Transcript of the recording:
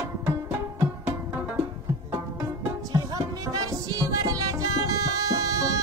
چې هم مې درشي ورله ژاړه.